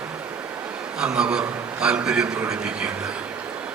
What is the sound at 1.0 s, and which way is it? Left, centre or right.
A man's voice, centre.